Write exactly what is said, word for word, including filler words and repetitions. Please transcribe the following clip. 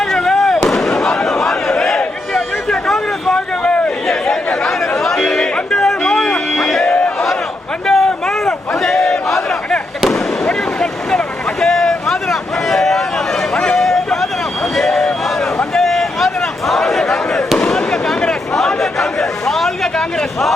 வாழ்கவே! இந்திய தேசிய காங்கிரஸ் வாழ்கவே! வந்தே மாதரம், வந்தே மாதரம், வந்தே மாதரம், அண்ணே, கொடி வந்து வந்தே மாதரம், வந்தே மாதரம், வந்தே மாதரம். வாழ்க காங்கிரஸ், வாழ்க காங்கிரஸ்.